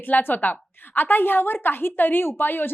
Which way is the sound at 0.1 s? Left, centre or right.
Left.